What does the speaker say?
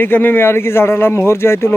कमी मिळाली की झाडाला मोहर जो आहे तो.